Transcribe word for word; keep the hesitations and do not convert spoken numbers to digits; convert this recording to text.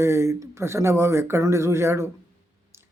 ప్రసన్నబాబు ఎక్కడి నుండి చూశాడు?